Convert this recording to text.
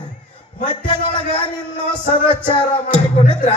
ಮಧ್ಯದೊಳಗ ನಿನ್ನ ಸದಾಚಾರ ಮಾಡಿಕೊಂಡಿದ್ರ.